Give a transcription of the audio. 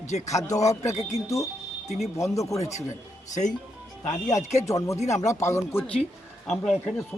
যে খাদ্য অভাবটাকে কিন্তু তিনি বন্ধ করেছিলেন, সেই তারই আজকে জন্মদিন আমরা পালন করছি। আমরা এখানে।